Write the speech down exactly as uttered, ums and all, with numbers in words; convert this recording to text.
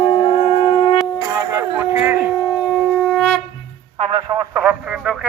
দু হাজার পঁচিশ। আমরা সমস্ত ভক্তবৃন্দকে।